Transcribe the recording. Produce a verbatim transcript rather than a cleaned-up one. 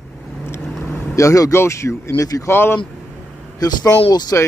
You know, he'll ghost you. And if you call him, his phone will say,